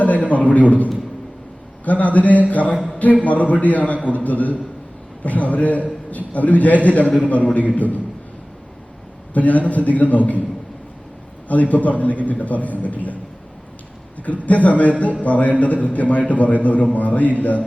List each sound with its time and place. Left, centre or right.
0.0 s a sound: left
1.8 s a man's voice: left
9.3 s a man's voice: left
11.4 s a man's voice: left
14.4 s a man's voice: left